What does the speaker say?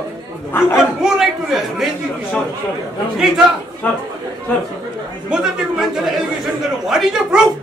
You got no right to raise this issue. केही छ? म जतिको मान्छेले एलिगेसन गरेर, what is the proof?